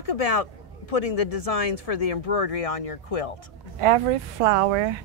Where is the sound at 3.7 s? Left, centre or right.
Right.